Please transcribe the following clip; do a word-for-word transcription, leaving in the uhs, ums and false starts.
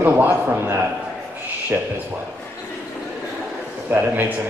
A lot from that ship as well. If that makes any